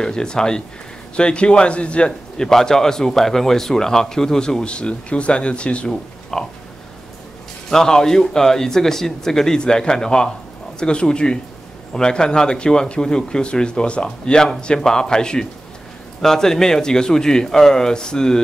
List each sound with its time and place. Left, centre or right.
0.0 s speech: centre
6.3 s speech: centre
7.7 s speech: centre